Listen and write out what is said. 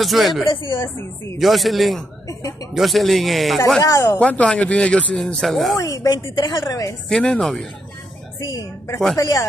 Resuelve. Siempre he sido así, sí. Jocelyn, Salgado. ¿Cuántos años tiene Jocelyn Salgado? Uy, 23 al revés. ¿Tiene novio? Sí, pero estoy peleada.